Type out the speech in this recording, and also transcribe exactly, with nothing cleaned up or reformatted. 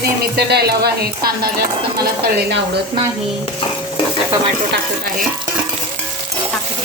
नेहमीचा डायलॉग आहे, कांदा जास्त मला तळलेला आवडत नाही. आता टोमॅटो टाकत आहे. टाकत.